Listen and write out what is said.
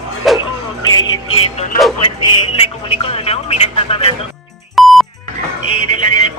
Ok, entiendo. No, pues me comunico de nuevo. Mira, estás hablando del área de